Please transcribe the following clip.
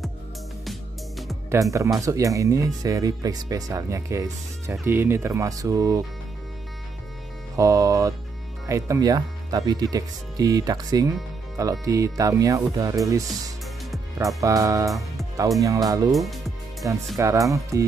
Dan termasuk yang ini seri Black Specialnya guys. Jadi ini termasuk hot item ya, tapi di Daxing. Kalau di Tamiya udah rilis berapa tahun yang lalu, dan sekarang di